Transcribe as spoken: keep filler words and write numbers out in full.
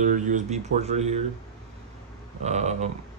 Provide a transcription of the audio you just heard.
U S B ports right here. Um,